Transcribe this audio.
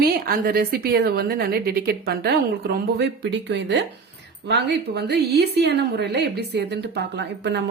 அந்த ரெசிபியை வந்து நான் டெடிகேட் பண்றேன். உங்களுக்கு ரொம்பவே பிடிக்கும் இது. வாங்க இப்போ வந்து ஈஸியான முறையில எப்படி செய்யுதுன்ட்டு பார்க்கலாம். இப்போ நம்ம